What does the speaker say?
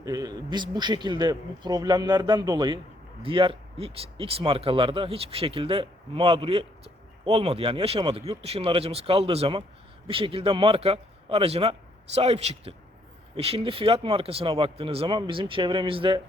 Biz bu şekilde bu problemlerden dolayı diğer X markalarda hiçbir şekilde mağduriyet olmadı. Yani yaşamadık. Yurt dışında aracımız kaldığı zaman bir şekilde marka aracına sahip çıktı. Şimdi Fiat markasına baktığınız zaman bizim çevremizde